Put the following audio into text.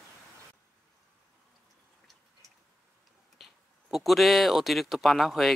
পুকুরে অতিরিক্ত পানা হয়ে।